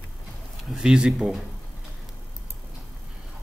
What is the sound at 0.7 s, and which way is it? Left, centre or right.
Speech, centre.